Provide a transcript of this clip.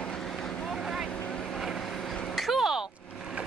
Cool.